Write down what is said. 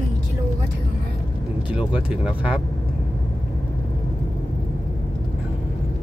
1 กิโลก็ถึงแล้ว 1 กิโลก็ถึงแล้วครับ